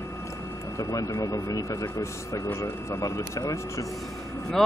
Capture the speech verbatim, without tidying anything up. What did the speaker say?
A te błędy mogą wynikać jakoś z tego, że za bardzo chciałeś, czy No.